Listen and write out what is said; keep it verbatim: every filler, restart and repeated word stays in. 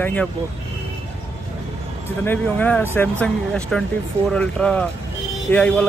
जाएंगे आपको। जितने भी होंगे ना Samsung S twenty four ultra A I वाला।